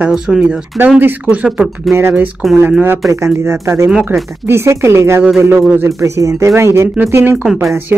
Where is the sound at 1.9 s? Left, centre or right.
Right.